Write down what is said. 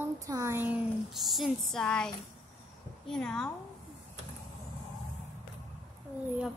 Long time since I, really.